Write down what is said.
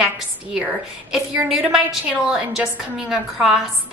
Next year. If you're new to my channel and just coming across